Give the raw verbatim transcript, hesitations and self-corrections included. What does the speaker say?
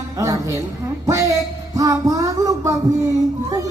อยากเห็น พระเอกผางพางลูกบางพี